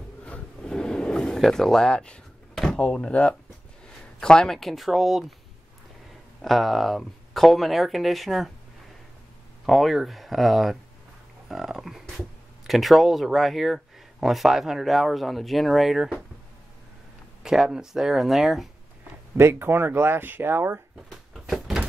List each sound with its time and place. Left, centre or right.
0.2 s a sound: centre
2.8 s speech: centre
6.4 s speech: centre
9.7 s speech: centre
17.4 s speech: centre
19.3 s speech: right
21.1 s a sound: centre